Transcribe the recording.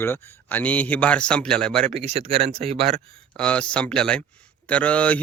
आणि ही भार संपलेला आहे. बऱ्यापैकी शेतकऱ्यांचा ही भार संपलेला आहे. तर.